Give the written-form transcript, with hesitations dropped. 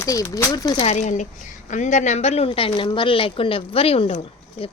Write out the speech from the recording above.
ఈ బ్యూటిఫుల్ శారీ అండి. అందరి నెంబర్లు ఉంటాయి, నెంబర్లు లేకుండా ఎవ్వరి ఉండవు. ఇది.